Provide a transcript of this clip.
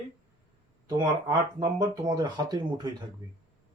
তোমার 8 নম্বর তোমাদের হাতের মুঠোয় থাকবে।